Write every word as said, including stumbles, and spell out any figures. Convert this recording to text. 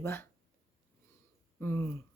Ba? Mm.